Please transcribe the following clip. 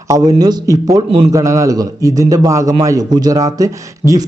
Avenues ഇപ്പോൾ മുൻഗണന നൽകുന്നത്. ഇതിന്റെ ഭാഗമായി ഗുജറാത്ത് ഗിഫ്റ്റ്